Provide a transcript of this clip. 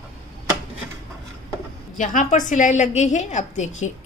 यहाँ पर सिलाई लग गई है। अब देखिए।